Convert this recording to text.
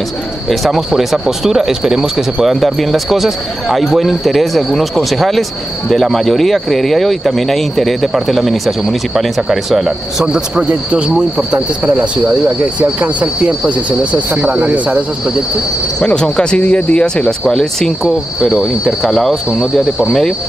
Estamos por esa postura, esperemos que se puedan dar bien las cosas. Hay buen interés de algunos concejales, de la mayoría creería yo, y también hay interés de parte de la administración municipal en sacar esto adelante. Son dos proyectos muy importantes para la ciudad de Ibagué. ¿Se alcanza el tiempo de sesiones esta para analizar esos proyectos? Bueno, son casi 10 días, en las cuales 5, pero intercalados con unos días de por medio.